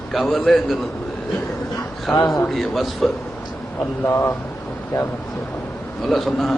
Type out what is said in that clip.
கவலைங்கிறது கல்புடைய வஸ்ஃபு. அல்லாஹ், क्या बात, सुभान। நல்லா சொன்னா.